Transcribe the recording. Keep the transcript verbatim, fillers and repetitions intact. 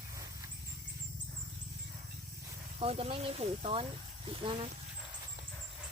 คงจะไม่มีถุงซ้อนอีกแล้วนะ